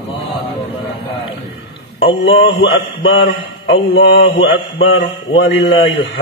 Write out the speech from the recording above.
Allahu Akbar, Allahu Akbar, walillahil.